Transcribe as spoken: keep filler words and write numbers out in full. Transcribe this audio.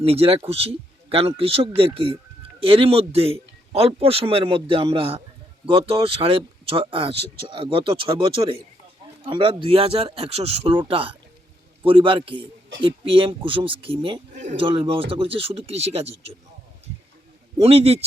নিজেরা খুশি, কারণ কৃষকদেরকে এরই মধ্যে অল্প সময়ের মধ্যে আমরা গত সাড়ে ছ গত ছয় বছরে আমরা দুই হাজার একশো ষোলোটা পরিবারকে এই পিএম কুসুম স্কিমে জলের ব্যবস্থা করেছি শুধু কৃষিকাজের জন্য। উনি দিচ্ছেন।